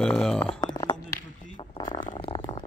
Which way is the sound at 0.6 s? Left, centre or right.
Centre.